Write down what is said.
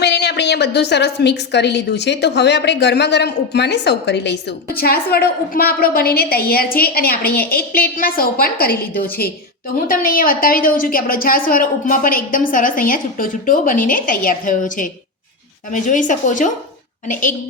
ઉમેરીને આપણે અહીંયા બધું સરસ મિક્સ કરી લીધું છે. તો હવે આપણે ગરમા ગરમ ઉપમાને સર્વ કરી લઈશું. છાશવાળો ઉપમા આપણો બનીને તૈયાર છે અને આપણે અહીંયા એક પ્લેટમાં સર્વ પણ કરી લીધો છે. તો હું તમને અહીંયા બતાવી દઉં છું કે આપણો છાશવાળો ઉપમા પણ એકદમ સરસ અહીંયા છૂટો છૂટો બનીને તૈયાર થયો છે. તમે જોઈ શકો છો અને એક.